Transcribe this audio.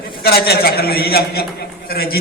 करायच्या चाकणमध्ये ही आमची सर्वांची.